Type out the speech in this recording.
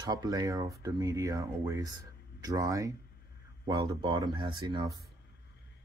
Top layer of the media always dry, while the bottom has enough.